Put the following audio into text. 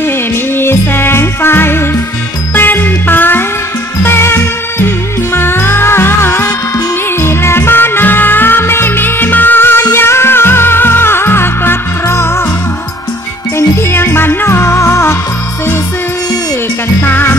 มีแสงไฟ เต้นไป เต้น มา นี่แหละบ้านนาไม่มีมารยา กลับกรอก เป็นเพียงบ้านนอกซื่อๆกันตาม